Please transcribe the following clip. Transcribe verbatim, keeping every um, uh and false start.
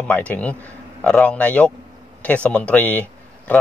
หมายถึงรองนายกเทศมนตรี